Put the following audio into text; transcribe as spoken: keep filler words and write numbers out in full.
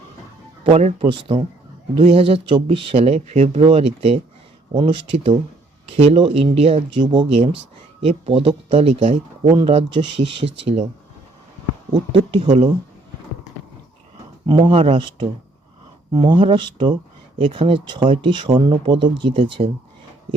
পরের প্রশ্ন, দুই হাজার চব্বিশ সালে ফেব্রুয়ারিতে অনুষ্ঠিত খেলো ইন্ডিয়া যুব গেমস এ পদক তালিকায় কোন রাজ্য শীর্ষে ছিল? উত্তরটি হল মহারাষ্ট্র। মহারাষ্ট্র এখানে ছয়টি স্বর্ণপদক জিতেছেন।